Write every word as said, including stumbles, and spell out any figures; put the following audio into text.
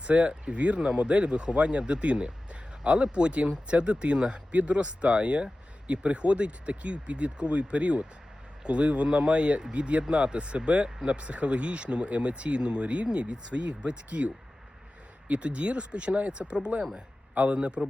Це вірна модель виховання дитини. Але потім ця дитина підростає і приходить такий підлітковий період, коли вона має від'єднати себе на психологічному, емоційному рівні від своїх батьків. І тоді розпочинаються проблеми, але не проблеми.